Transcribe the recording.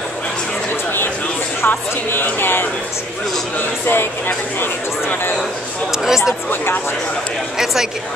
Between costuming and music and everything, it just sort of, that's what got you. It's like